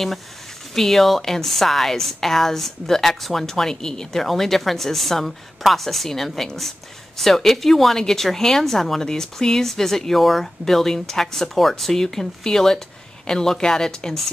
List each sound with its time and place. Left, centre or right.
0.7 s a woman's voice: centre